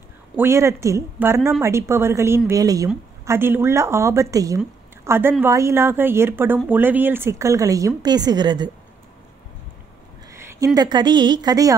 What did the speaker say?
உயரத்தில் வர்ணம் அடிப்பவர்களின் வேலையும் அதில் உள்ள ஆபத்தையும் அதன் வாயிலாக ஏற்படும் உளவியல் சிக்கல்களையும் பேசுகிறது. இந்த கதையை கதை.